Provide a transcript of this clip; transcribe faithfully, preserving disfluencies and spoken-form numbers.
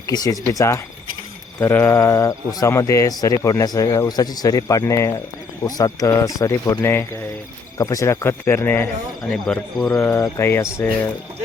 एकवीस एच पीचा. तर अ, ऊसामध्ये सरी फोडण्यास, ऊसाची सरी पाडणे, ऊसात अ, सरी फोडणे, कपाशीला खत पेरणे आणि भरपूर अ, काही असे.